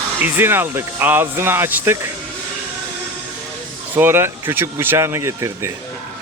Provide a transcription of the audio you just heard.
İzin aldık. Ağzını açtık. Sonra küçük bıçağını getirdi.